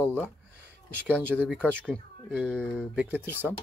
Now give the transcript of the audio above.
Balla işkencede birkaç gün bekletirsem.